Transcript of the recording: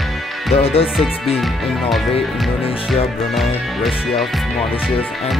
The other 6 being in Norway, Indonesia, Brunei, Russia, Mauritius and